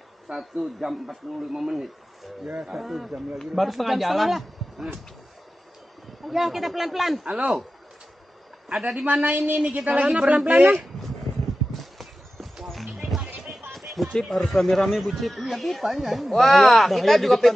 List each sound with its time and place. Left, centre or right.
0.3 s speech: centre
2.4 s speech: right
2.7 s speech: centre
6.2 s speech: centre
7.2 s speech: right
8.7 s speech: centre
9.0 s a woman's voice: right
9.7 s speech: right
10.4 s a woman's voice: right
11.4 s horse: centre
12.6 s music: centre
13.4 s a sound: centre
14.1 s speech: centre